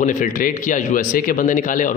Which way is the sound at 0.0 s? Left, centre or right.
Left.